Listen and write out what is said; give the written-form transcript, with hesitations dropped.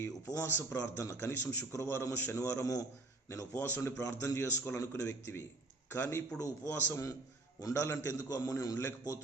ఉపవాస ప్రార్థన కనీసం శుక్రవారము శనివారము నేను ఉపవాసం ఉండి ప్రార్థన చేసుకోవాలనుకునే వ్యక్తివి. కానీ ఇప్పుడు ఉపవాసం ఉండాలంటే ఎందుకు అమ్మో నేను ఉండలేకపోతున్నాను.